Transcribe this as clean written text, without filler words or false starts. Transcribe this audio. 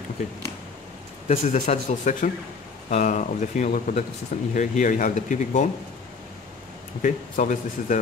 Okay, this is the sagittal section of the female reproductive system. Here you have the pubic bone. Okay, it's obvious this is the